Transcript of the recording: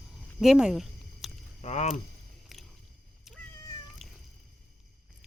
घे मयूर. थांब.